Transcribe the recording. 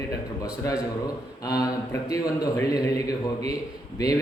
Doctor Basavaraj ಅವರು ಪ್ರತಿಯೊಂದು ಹಳ್ಳಿ ಹಳ್ಳಿಗೆ ಹೋಗಿ ಬೇವಿನ.